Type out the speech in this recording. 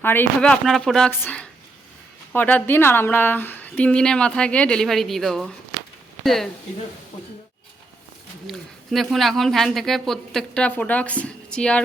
আর এইভাবে আপনারা products order দিন, আর আমরা 3 দিনের মাথায় গিয়ে ডেলিভারি দিয়ে দেবো। দেখুন এখন ভ্যান থেকে প্রত্যেকটা প্রোডাক্টস চেয়ার।